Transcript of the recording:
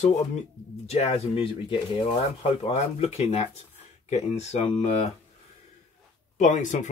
Sort of jazz and music we get here. I am looking at getting some, buying some from.